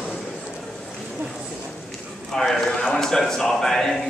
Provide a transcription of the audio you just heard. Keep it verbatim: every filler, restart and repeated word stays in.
All right, everyone, I want to start this off by thanking